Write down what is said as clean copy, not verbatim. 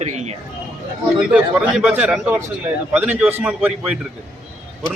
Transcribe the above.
இருக்கீங்க. இது குறைஞ்சபட்சம் 2 வருஷம் இல்லை, இது 15 வருஷமா அந்த கோரிக்கை போயிட்டு இருக்கு. ஒரு